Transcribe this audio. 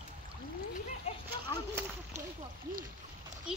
Mira, esto. Alguien hizo fuego aquí.